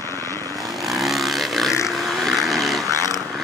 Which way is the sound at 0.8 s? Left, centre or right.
Centre.